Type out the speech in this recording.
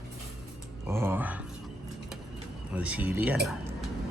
Oh. May sili yan ah.